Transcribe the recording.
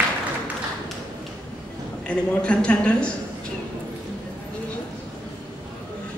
Any more contenders?